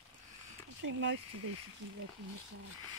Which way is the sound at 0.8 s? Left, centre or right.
Right.